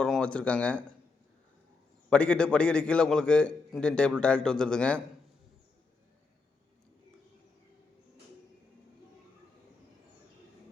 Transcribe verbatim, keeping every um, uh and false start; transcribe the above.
வச்சுருக்காங்க. படிக்கட்டு படிக்கட்டு கீழே உங்களுக்கு Indian table toilet வந்துடுதுங்க.